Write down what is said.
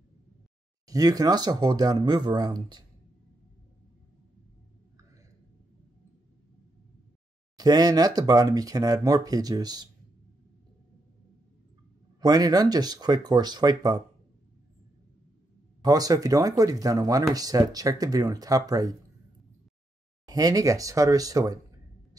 You can also hold down and move around. Then at the bottom you can add more pages. When you're done, just click or swipe up. Also, if you don't like what you've done and want to reset, check the video on the top right. And you guys, how there is to it.